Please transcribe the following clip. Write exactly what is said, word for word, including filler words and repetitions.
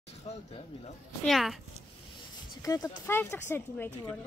Groot, hè, Milan? Ja. Ze kunnen tot vijftig centimeter worden.